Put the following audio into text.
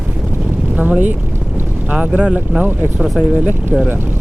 നമ്മൾ ഈ ആഗ്ര ലക്നൗ എക്സ്പ്രസ് ഹൈവേയിൽ കയറുക.